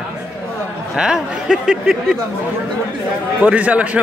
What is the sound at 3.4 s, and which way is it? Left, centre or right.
Speech, centre.